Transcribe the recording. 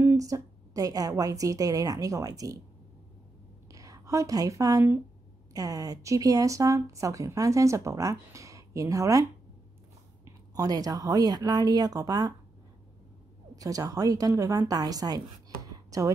位置地理欄呢個位置，開啟翻GPS 啦，授權翻 Sensible 啦，然後咧我哋就可以拉呢一個巴，佢就可以根據翻大細就會。